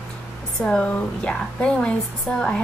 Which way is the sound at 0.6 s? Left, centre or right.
Centre.